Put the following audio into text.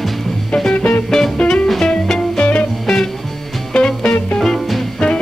(no speech)